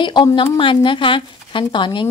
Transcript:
อมน้ำมันนะคะ ขั้นตอน